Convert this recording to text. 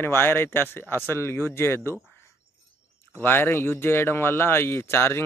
Wire అయితే అసలు use చేయొద్దు. వైర్ యూజ్ చేయడం వల్ల ఈ ఛార్జింగ్.